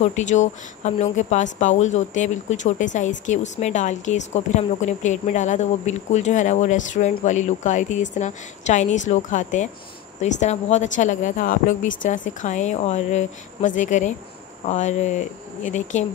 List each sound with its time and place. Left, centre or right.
0.0 s speech: left